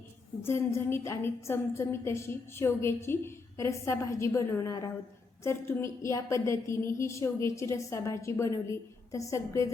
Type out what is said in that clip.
झणझणीत आणि चमचमीत अशी शेवग्याची रस्सा भाजी बनवणार आहोत. जर तुम्ही या पद्धतीने ही शेवग्याची रस्सा भाजी बनवली तर सगळे.